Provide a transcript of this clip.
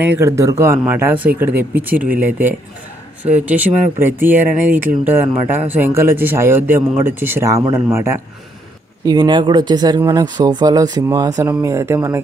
ఇక్కడ దొరకవు అనమాట. సో ఇక్కడ తెప్పించిర్రు వీళ్ళైతే. సో వచ్చేసి మనకు ప్రతి ఇయర్ అనేది ఇట్లా ఉంటుంది అనమాట. సో వెనకాల వచ్చేసి అయోధ్య, ముంగడు వచ్చేసి రాముడు అనమాట. ఈ వినాయకుడు వచ్చేసరికి మనకు సోఫాలో సింహాసనం మీద అయితే మనకి.